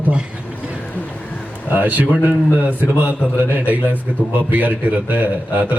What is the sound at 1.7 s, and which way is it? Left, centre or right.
A man's voice, right.